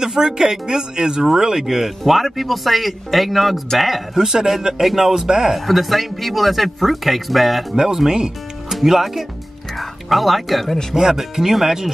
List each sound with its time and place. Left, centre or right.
0.0 s speech: right
2.0 s speech: centre
4.1 s speech: centre
5.7 s speech: centre
7.7 s speech: centre
9.8 s speech: centre
11.0 s speech: centre